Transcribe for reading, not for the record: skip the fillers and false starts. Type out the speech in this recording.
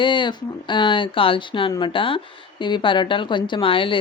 కాల్చిన అనమాట. ఇవి పరోటాలు కొంచెం ఆయిల్.